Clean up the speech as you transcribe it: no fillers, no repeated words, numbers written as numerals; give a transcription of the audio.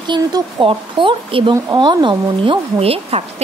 কিন্তু কঠোর এবং অনমনীয় হয়ে থাকতে।